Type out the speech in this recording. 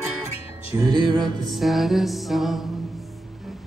Judy wrote the saddest song.